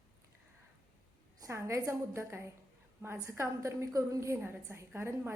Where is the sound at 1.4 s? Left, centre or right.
Right.